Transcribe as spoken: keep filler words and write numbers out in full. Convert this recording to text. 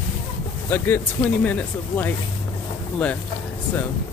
A good twenty minutes of light left, so.